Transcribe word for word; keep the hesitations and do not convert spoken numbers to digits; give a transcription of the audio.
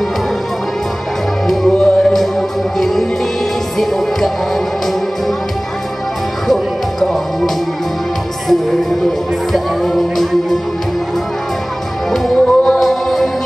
Buồn như ly rượu cạn, không còn rượu để say. Buồn.